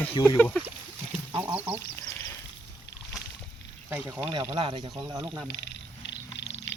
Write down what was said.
คิวอยู่ เอา ได้เจ้าของแล้วพะล่าได้เจ้าของแล้ว เอาลงน้ำ